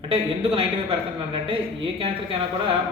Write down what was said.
అంటే ఎందుకు 95% అంటే ఏ క్యాన్సర్కైనా కూడా.